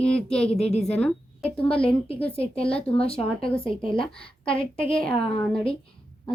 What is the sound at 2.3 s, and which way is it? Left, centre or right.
Speech, left.